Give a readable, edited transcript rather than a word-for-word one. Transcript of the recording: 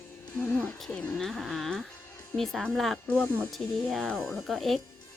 หมุนหัวเข็มนะคะ มี3หลักรวบหมดทีเดียว แล้วก็ x